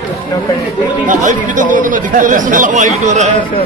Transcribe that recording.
நான் வைஃப் கிட்ட இருந்து டிக்ளரேஷன் எல்லாம் வாங்கிட்டு வரேன்.